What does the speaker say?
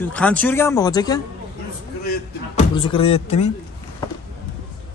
Qancha yurgan bu, hoji aka? 147 ming. 147 ming.